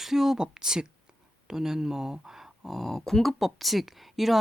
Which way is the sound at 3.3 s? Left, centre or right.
Centre.